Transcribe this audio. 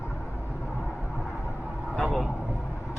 ครับผม